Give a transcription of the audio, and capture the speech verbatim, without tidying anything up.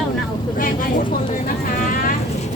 แบ่งกันทุกคนเลยนะคะ